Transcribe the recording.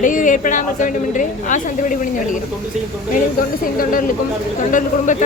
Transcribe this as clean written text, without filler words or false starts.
இடையூறு ஏற்படாமல் இருக்க வேண்டும் என்று ஆசான் திருவடி பணிந்து வருகிறோம். மேலும் தொண்டு செய்யும் தொண்டர்களுக்கும் தொண்டர்கள் குடும்பத்தார்.